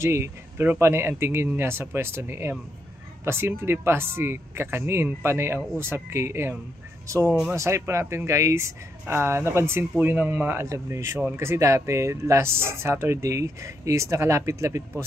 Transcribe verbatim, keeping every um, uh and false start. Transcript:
J, pero panay ang tingin niya sa pwesto ni M. Pasimple pa si Kakanin, panay ang usap kay M. So, masabi po natin guys, uh, napansin po yun ng mga AlDub Nation. Kasi dati, last Saturday is nakalapit-lapit po.